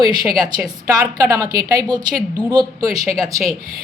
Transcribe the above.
এসে গেছে। Star card আমাকে এটাই বলছে, দূরত্ব এসে গেছে।